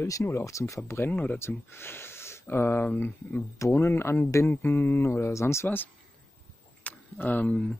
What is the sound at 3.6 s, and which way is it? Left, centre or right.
Speech, left.